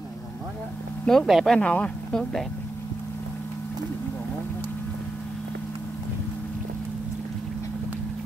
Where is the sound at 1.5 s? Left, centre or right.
Centre.